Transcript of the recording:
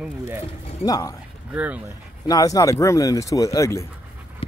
Move that. Nah. Gremlin. Nah, it's not a gremlin. It's too ugly.